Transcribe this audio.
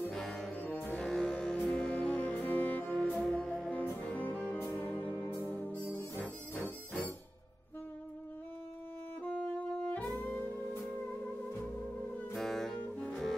(no speech)